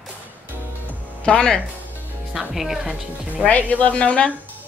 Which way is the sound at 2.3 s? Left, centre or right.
Centre.